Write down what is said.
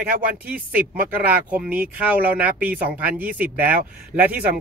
นะครับวันที่ 10 มกราคมนี้เข้าแล้วนะปี 2020 แล้ว และที่สำ